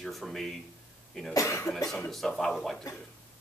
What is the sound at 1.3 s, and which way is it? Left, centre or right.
Speech, left.